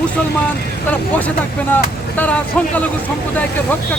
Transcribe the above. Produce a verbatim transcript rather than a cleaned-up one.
মুসলমান তারা বসে থাকবে না, তারা সংখ্যালঘু সম্প্রদায়কে রক্ষা।